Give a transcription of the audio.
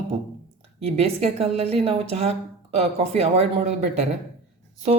ಈ ಬೇಸಿಗೆ ಕಾಲದಲ್ಲಿ ನಾವು ಚಹಾ, ಕಾಫಿ ಅವಾಯ್ಡ್ ಮಾಡೋದು ಬೆಟರ್. ಸೊ.